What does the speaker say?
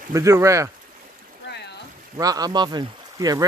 But do rare. Rare. A muffin. Yeah, rare.